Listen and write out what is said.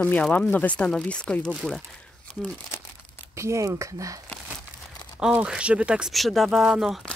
Miałam nowe stanowisko i w ogóle. Piękne. Och, żeby tak sprzedawano.